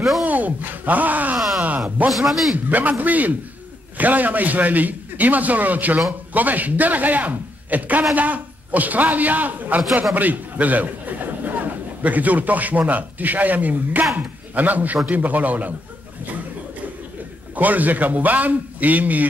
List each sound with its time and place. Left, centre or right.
0.2 s speech: right
2.0 s a man's voice: centre
2.5 s a man's voice: right
17.6 s a man's voice: right